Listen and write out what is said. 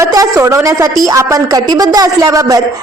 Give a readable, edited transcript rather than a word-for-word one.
त्या सोडवण्यासाठी आपण कटिबद्ध असल्याबाबत.